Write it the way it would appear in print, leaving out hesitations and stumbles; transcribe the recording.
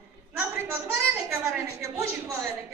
Наприклад, вареники, вареники, божі хваленики.